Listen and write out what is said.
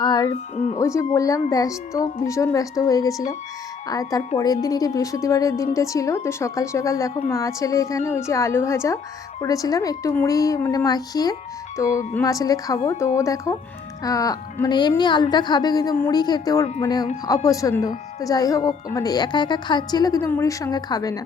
আর ওই যে বললাম ব্যস্ত, ভীষণ ব্যস্ত হয়ে গেছিলাম। আর তার পরের দিন এটা বৃহস্পতিবারের দিনটা ছিল, তো সকাল সকাল দেখো মা ছেলে এখানে ওই যে আলু ভাজা করেছিলাম, একটু মুড়ি মানে মাখিয়ে, তো মা ছেলে খাবো। তো ও দেখো মানে এমনি আলুটা খাবে কিন্তু মুড়ি খেতে ওর মানে অপছন্দ। তো যাই হোক, ও মানে একা একা খাচ্ছিলো কিন্তু মুড়ির সঙ্গে খাবে না।